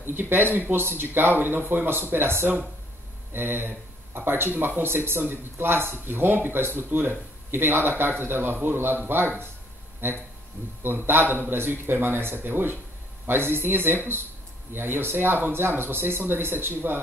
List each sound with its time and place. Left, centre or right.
0.0 s speech: right